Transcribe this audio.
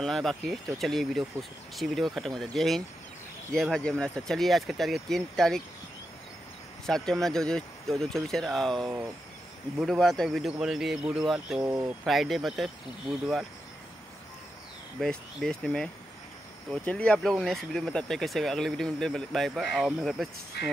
बनाना बाकी है। तो चलिए वीडियो इसी वीडियो को खत्म होता है। जय हिंद, जय भारत, जय महाराष्ट्र। चलिए आज का तारीख है 3 तारीख 7वें महीना 2024 और बुधवार। तो वीडियो को बना लिए बुधवार, तो फ्राइडे मतलब बुधवार बेस्ट में। तो चलिए आप लोग नेक्स्ट वीडियो में बताते हैं कैसे अगले वीडियो में। Bye bye. और मैं घर पर।